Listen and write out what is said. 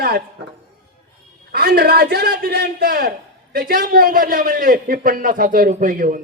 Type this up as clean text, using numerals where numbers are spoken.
आणि राजाला दिल्यानंतर त्याच्या मोबदल्या म्हणले, हे 50,000 रुपये घेऊन.